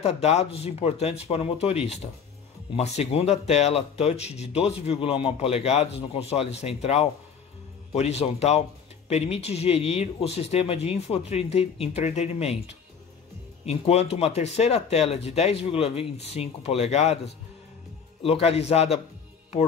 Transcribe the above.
Dados importantes para o motorista. Uma segunda tela touch de 12,1 polegadas no console central horizontal permite gerir o sistema de infoentretenimento, enquanto uma terceira tela de 10,25 polegadas, localizada por